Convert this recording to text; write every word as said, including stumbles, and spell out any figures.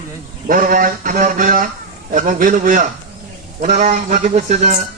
বড় ভাই আনোয়ার ভূঁইয়া এবং বেনু ভূঁইয়া, ওনারা আমাকে বলছে যে।